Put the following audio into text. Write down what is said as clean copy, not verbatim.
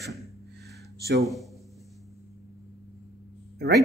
So right.